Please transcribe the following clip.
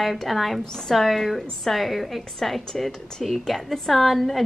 And I'm so, so excited to get this on and